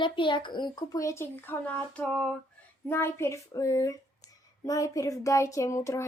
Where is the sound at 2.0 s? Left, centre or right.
Centre.